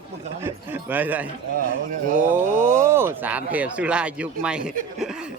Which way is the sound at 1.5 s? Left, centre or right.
Right.